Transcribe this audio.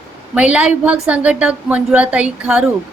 महिला विभाग संघटक मंजुळाताई खारूक.